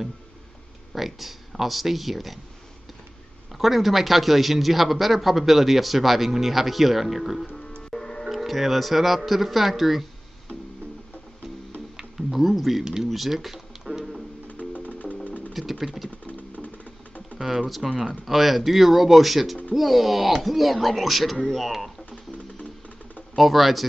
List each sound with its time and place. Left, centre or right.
0.9 s speech: centre
3.5 s speech: centre
7.5 s music: left
8.2 s speech: centre
12.0 s speech: centre
12.8 s speech: centre
13.1 s a sound: centre
14.5 s music: left
15.5 s speech: centre
16.3 s music: left
17.4 s speech: centre
21.4 s speech: centre
21.6 s speech: centre
23.3 s speech: centre